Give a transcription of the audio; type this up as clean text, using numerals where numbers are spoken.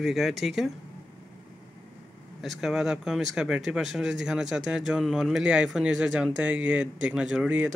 का है, ठीक है। इसके बाद आपको हम इसका बैटरी परसेंटेज दिखाना चाहते हैं, जो normally iPhone user जानते हैं ये देखना ज़रूरी है। तो।